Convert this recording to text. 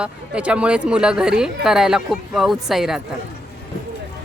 त्याच्यामुळेच मुलं घरी करायला खूप उत्साही राहतात.